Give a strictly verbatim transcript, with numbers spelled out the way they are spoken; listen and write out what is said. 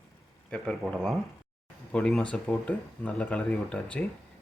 Pepper போடலாம். பொடி மாசை போட்டு நல்லா கலரி விட்டாச்சு.